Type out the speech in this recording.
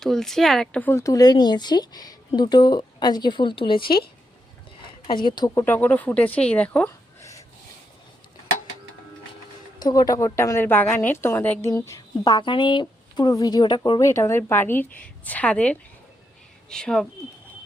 তুলছি, আর একটা ফুল তুলে নিয়েছি, দুটো আজকে ফুল তুলেছি। আজকে থোকো টগরও ফুটেছে, এই দেখো থোকো টগরটা আমাদের বাগানের। তোমাদের একদিন বাগানে পুরো ভিডিওটা করবো। এটা আমাদের বাড়ির ছাদের সব।